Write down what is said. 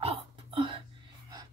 Up.